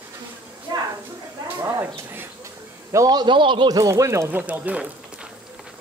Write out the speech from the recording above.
Yeah, look at that. Well, they'll all go to the windows, what they'll do.